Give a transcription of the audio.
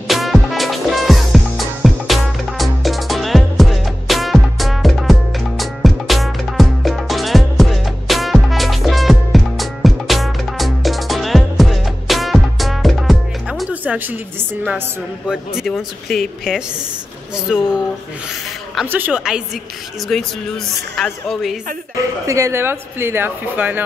I want us to actually leave the cinema soon, but they want to play PES, so I'm so sure Isaac is going to lose as always. So guys, I'm about to play their FIFA now.